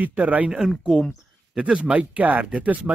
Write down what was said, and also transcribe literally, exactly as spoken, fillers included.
Terrein inkom. Dit is my kerk, dit is my.